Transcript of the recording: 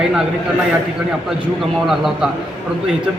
काही नागरिकांना या ठिकाणी आपला जीव गमावा लागला होता, परंतु ह्याच्या.